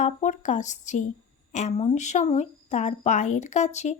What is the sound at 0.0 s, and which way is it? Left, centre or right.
Speech, left.